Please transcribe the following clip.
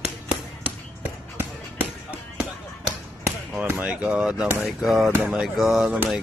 Oh my God, oh my God, oh my God, oh my.